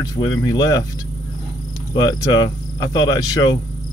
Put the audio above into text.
With him, he left. But I thought I'd show.